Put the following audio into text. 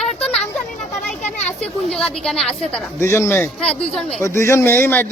তো নাম জানি না, তারা এখানে আছে কোন জায়গা এখানে আছে তারা। দুইজন মেয়ে? হ্যাঁ, দুইজন মেয়ে। ওই দুইজন মেয়েই মাইর।